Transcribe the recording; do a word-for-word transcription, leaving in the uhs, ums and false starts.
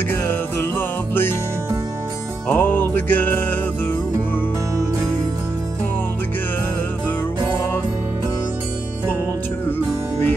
Altogether lovely, altogether worthy, altogether wonderful to me.